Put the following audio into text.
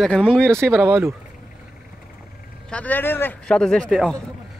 کنه موږ یې رسۍ به راوالو. شاته ځای ډېر دی. شاته ځای شته. او.